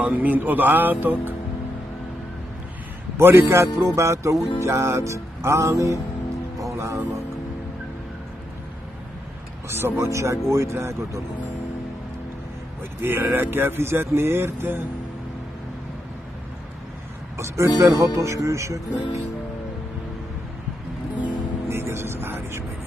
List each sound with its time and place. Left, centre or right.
0.0 s speech: right
3.2 s speech: right
3.4 s speech: right
6.7 s music: right
9.7 s speech: right
13.0 s speech: right
17.4 s speech: right
21.6 s music: right